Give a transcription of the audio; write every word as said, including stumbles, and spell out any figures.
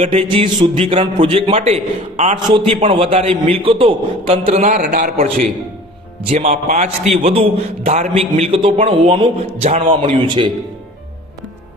ગઢેચી શુદ્ધિકરણ પ્રોજેક્ટ માટે આઠસોથી પણ વધારે મિલકતો તંત્રના રડાર પર છે, જેમાં પાંચથી વધુ ધાર્મિક મિલકતો પણ હોવાનું જાણવા મળ્યું છે.